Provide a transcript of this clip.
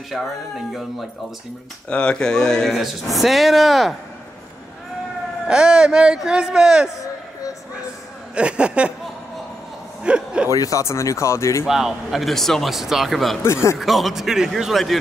Shower in it, and then you go in like all the steam rooms. Oh, okay, yeah. That's just Santa! Hey, Merry Christmas! What are your thoughts on the new Call of Duty? Wow, I mean, there's so much to talk about. Call of Duty. Here's what I do.